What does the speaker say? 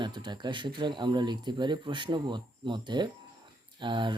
এত টাকা। সুতরাং আমরা লিখতে পারি প্রশ্ন মতে আর।